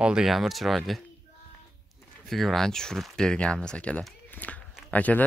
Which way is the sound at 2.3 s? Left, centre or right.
Centre.